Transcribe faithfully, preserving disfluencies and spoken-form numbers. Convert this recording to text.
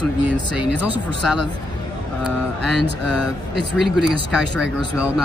Absolutely insane. It's also for Salad, uh, and uh, it's really good against Sky Striker as well. Now.